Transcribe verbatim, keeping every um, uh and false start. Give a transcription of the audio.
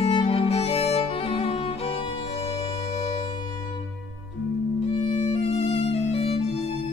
(no speech)